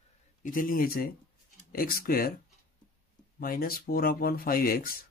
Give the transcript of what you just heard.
इथे लिहायचं आहे x square minus 4 upon 5 x.